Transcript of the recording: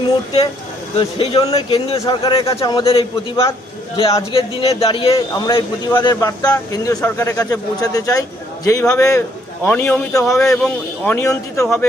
মুহূর্তে। তো সেই জন্যই কেন্দ্রীয় সরকারের কাছে আমাদের এই প্রতিবাদ, যে আজকের দিনে দাঁড়িয়ে আমরা এই প্রতিবাদের বার্তা কেন্দ্রীয় সরকারের কাছে পৌঁছাতে চাই, যেইভাবে অনিয়মিতভাবে এবং অনিয়ন্ত্রিতভাবে।